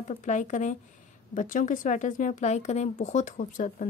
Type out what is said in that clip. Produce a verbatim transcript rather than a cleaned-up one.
Apply करें, बच्चों के स्वेटर्स में अप्लाई करें, बहुत खूबसूरत।